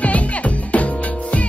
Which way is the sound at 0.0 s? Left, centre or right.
Left.